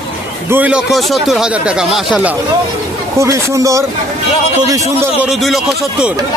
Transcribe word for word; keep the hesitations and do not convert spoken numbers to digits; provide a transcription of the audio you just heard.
দুই লক্ষ সত্তর হাজার টাকা। মাশাআল্লাহ, খুবই সুন্দর, খুবই সুন্দর গরু, দুই লক্ষ সত্তর।